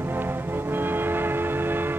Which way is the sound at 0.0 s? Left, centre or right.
Right.